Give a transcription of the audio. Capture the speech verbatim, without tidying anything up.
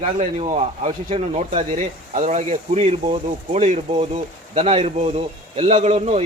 ಈಗಾಗಲೇ ನೀವು ಅವಶೇಷವನ್ನು ನೋಡ್ತಾ ಇದ್ದೀರಿ. ಅದರೊಳಗೆ ಕುರಿ ಇರ್ಬೋದು, ಕೋಳಿ ಇರ್ಬೋದು, ದನ ಇರ್ಬೋದು, ಎಲ್ಲಗಳನ್ನು.